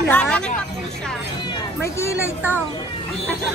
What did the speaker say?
Lalaki pa po siya. May kilay to.